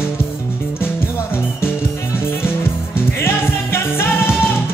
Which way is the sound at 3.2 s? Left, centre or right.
Left.